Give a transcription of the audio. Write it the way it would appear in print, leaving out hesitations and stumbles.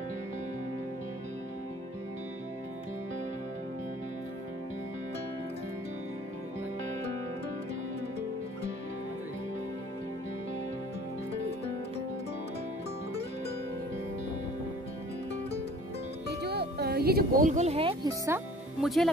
ये जो गोल गोल है हिस्सा, मुझे